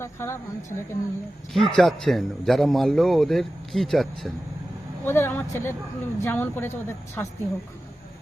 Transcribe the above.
খারাপ, আমি ছেলেকে নিয়ে যাচ্ছি। কি চাচ্ছেন? যারা মারলো ওদের কি চাচ্ছেন? ওদের, আমার ছেলে যেমন করেছে ওদের শাস্তি হোক।